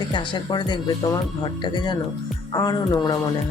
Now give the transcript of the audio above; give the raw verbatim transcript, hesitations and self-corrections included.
থেকে আসার পরে দেখবে তোমার ঘরটাকে যেন আরও নোংরা মনে হয়।